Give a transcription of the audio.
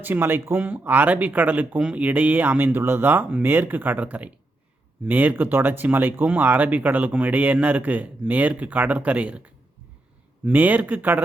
மலைக்கும் அரபிக்கடலுக்கும் இடையே அமைந்துள்ளதுதான் மேற்கு கடற்கரை. மேற்கு தொடர்ச்சி மலைக்கும் அரபிக்கடலுக்கும் இடையே என்ன இருக்குது? மேற்கு கடற்கரை இருக்குது. மேற்கு.